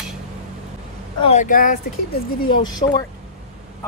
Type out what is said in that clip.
All right, guys, to keep this video short,